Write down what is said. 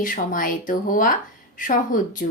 সমাহিত হওয়া সহজ।